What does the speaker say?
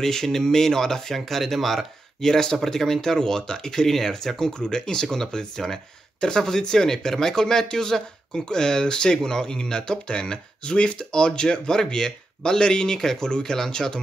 Riesce nemmeno ad affiancare Demar, gli resta praticamente a ruota e per inerzia conclude in seconda posizione. Terza posizione per Michael Matthews, seguono in top 10 Swift, Hodge, Barbier, Ballerini, che è colui che ha lanciato